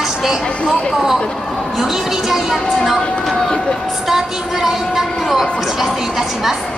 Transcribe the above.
して後攻読売ジャイアンツのスターティングラインナップをお知らせいたします。